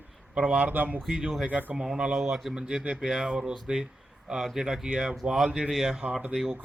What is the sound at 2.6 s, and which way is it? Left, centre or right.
Speech, right.